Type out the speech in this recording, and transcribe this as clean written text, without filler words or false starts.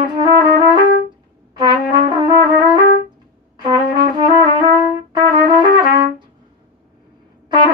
(no speech)